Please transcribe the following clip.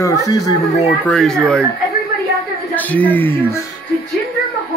She's even going crazy, like, Everybody out there in the jeez. To Jinder Mahal.